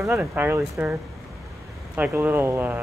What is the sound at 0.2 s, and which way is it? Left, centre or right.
Speech, right.